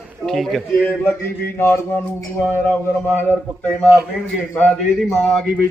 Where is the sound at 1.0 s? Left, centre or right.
Left.